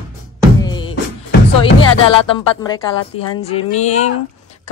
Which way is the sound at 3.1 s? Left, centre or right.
Left.